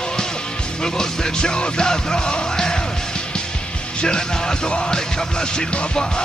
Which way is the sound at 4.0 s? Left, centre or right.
Left.